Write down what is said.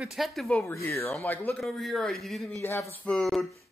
Detective over here. I'm like looking over here. He didn't eat half his food.